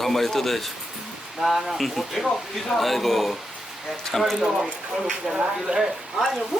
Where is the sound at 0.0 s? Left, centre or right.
Centre.